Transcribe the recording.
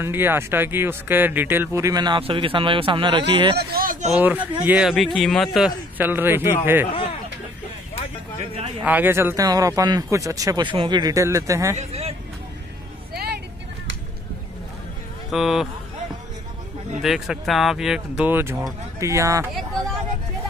मंडी आष्टा की, उसके डिटेल पूरी मैंने आप सभी किसान भाइयों के सामने रखी है और ये अभी कीमत चल रही है। आगे चलते हैं और अपन कुछ अच्छे पशुओं की डिटेल लेते हैं। तो देख सकते हैं आप, ये दो झोटियाँ।